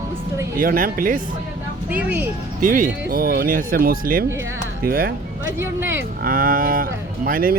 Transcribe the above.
Your name, please? Tiwi. Tiwi. ও, উনি হচ্ছে মুসলিম। Yeah. Tiwi. What's your name? My name.